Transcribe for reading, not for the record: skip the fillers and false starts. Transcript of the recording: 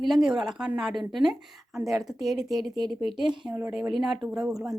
இலங்கை ஒரு அழகான நாடுன்ட்டுன்னு அந்த இடத்த தேடி தேடி தேடி போயிட்டு எங்களுடைய வெளிநாட்டு உறவுகள் வந்து.